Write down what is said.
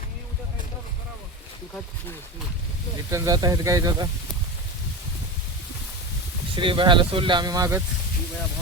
Return जात आहेत guys आता. श्री भैयाला सोडले आम्ही मागच.